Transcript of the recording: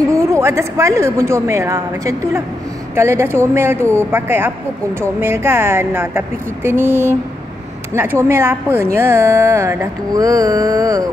Buruk atas kepala pun comel lah. Macam tu lah. Kalau dah comel tu, pakai apa pun comel kan. Nah, tapi kita ni nak comel apanya? Dah tua.